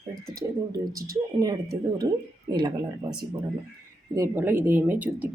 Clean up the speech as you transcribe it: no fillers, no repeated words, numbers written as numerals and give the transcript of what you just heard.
எடுத்துகிட்டு இதை இப்படி வச்சுட்டு இனி அடுத்தது ஒரு நீல கலர் பாசி போடணும். இதே போல் இதையுமே சுற்றி.